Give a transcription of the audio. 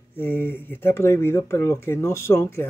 Está prohibido, pero los que no son, que